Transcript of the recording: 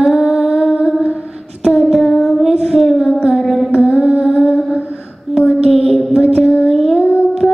सदा मैं सेवा करूंगा। मुझे बचाया।